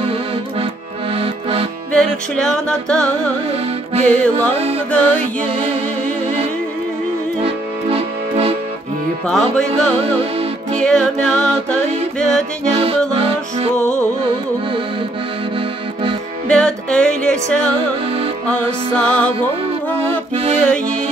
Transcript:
Verkšlena ta langai. Į pabaigą tie metai, bet neblaško, bet eilėse aš savo apie jį.